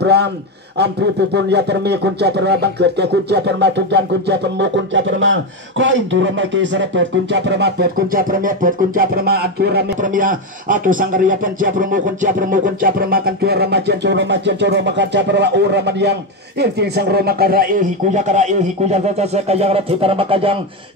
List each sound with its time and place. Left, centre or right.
0.0 s a man's voice: right
1.3 s speech: right